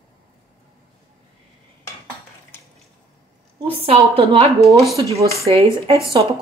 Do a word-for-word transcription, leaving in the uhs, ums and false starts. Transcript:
O sal tá no a gosto de vocês, é só pra